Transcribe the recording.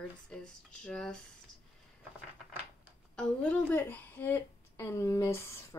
Is just a little bit hit and miss for